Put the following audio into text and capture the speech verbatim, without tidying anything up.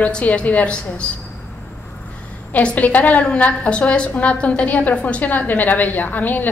Patologies diverses. Explicar a l'alumnat, això és una tonteria però funciona de meravella. A mi.